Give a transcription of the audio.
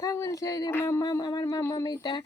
বলছে রে মাম্মাম, আমার মাম্মাম এটা।